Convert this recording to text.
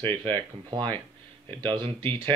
SAFE Act compliant. It doesn't detach.